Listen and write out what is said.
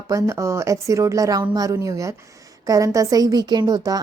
आपण FC रोडला round मारून येऊयात, कारण तसंही विकेंड होता.